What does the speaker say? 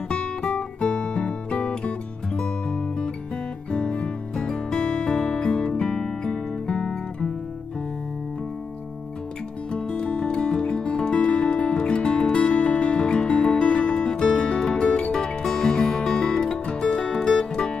(no speech)